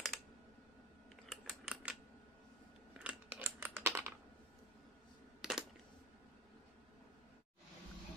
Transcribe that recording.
(no speech)